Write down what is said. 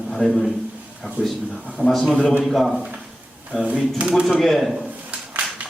바람을 갖고 있습니다. 아까 말씀을 들어보니까 우리 중구 쪽에.